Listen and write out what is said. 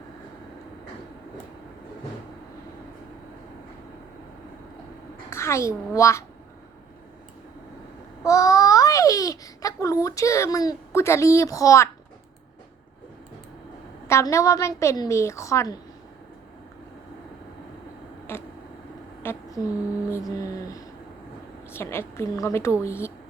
ใครวะ โอ้ย ถ้ากูรู้ชื่อมึง กูจะ report จำได้ว่าแม่งเป็นเบคอน แอดมิน เขียนแอดมินก็ไม่ถูกอีก